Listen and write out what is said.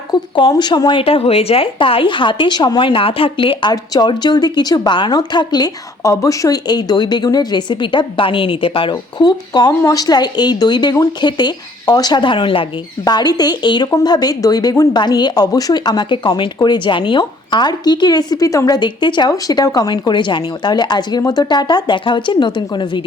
খুব কম সময় এটা হয়ে যায়, তাই হাতে সময় না থাকলে আর চটজলদি কিছু বানানোর থাকলে অবশ্যই এই দই বেগুনের রেসিপিটা বানিয়ে নিতে পারো। খুব কম মশলায় এই দই বেগুন খেতে অসাধারণ লাগে। বাড়িতে এইরকমভাবে দই বেগুন বানিয়ে অবশ্যই আমাকে কমেন্ট করে জানিও। আর কি কি রেসিপি তোমরা দেখতে চাও সেটাও কমেন্ট করে জানিও। তাহলে আজকের মতো টাটা, দেখা হচ্ছে নতুন কোনো ভিডিও।